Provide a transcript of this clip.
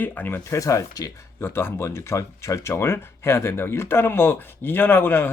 아니면 퇴사할지 이것도 한번 결정을 해야 된다. 일단은 뭐 2년 하고.